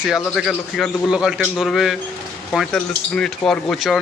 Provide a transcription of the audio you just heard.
শিয়ালদা থেকে Lakshmikantapur local train ধরবে 45 minute পর গোচরণ।